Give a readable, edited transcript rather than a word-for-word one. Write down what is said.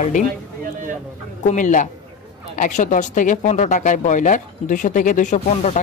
ডিম। কুমিল্লা 110 থেকে 15 টাকায় ব্রয়লার, 200 থেকে 215 টাকা।